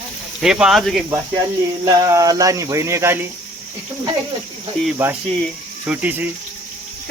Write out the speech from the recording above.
हे पहा, अजून एक भाषी आली, लहानी बहीण एक आली, ती भाषी छोटीशी.